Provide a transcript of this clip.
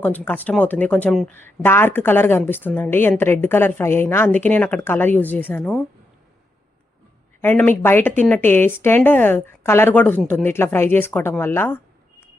కొంచెం కష్టం అవుతుంది, కొంచెం డార్క్ కలర్ కనిపిస్తుందండి ఎంత red colour fry అయినా. అందుకే నేను అక్కడ కలర్ యూజ్ చేశాను. అండ్ మీకు బయట తిన్న taste and colour కూడా ఉంటుంది ఇట్లా ఫ్రై చేసుకోవటం వల్ల.